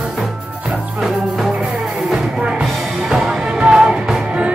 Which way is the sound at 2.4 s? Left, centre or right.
Centre.